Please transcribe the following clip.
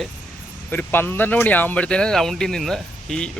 ഒരു 12 മണിയാകുമ്പോഴത്തേന് റൗണ്ടിൽ നിന്ന് ഈ